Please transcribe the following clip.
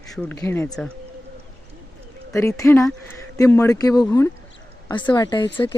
Shoot घेण्याचं. तर इथे ना ते मडके बघून असं वाटायचं की.